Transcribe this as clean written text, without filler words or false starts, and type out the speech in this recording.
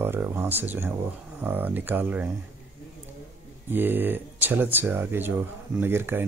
और वहाँ से जो है वो निकाल रहे हैं। ये छलत से आगे जो नगर का।